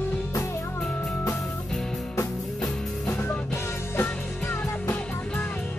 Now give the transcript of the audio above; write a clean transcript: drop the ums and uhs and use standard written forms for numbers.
いてよ。ポケットに幸せが。